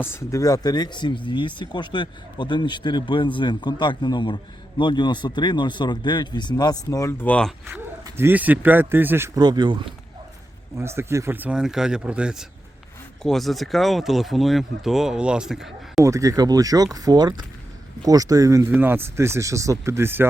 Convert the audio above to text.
9 рік, 7200 коштує, 1,4 бензин. Контактний номер 093 049 1802. 205 тисяч пробігу. Ось такий Volkswagen Caddy продається. Кого зацікавив, телефонуємо до власника. Ось такий каблучок Ford. Коштує він 12 650.